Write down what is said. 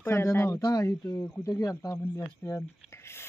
संध्या नव्हता इथं, कुठे गेलता म्हणले असते.